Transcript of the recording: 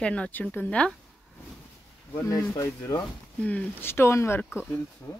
వచ్చి ఉంటుందా? 1850. Stone work. Pills.